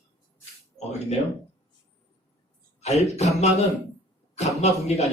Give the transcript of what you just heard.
여기 있네요. 감마는 감마 붕괴가 아니라.